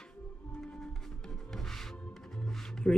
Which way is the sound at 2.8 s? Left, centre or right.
Left.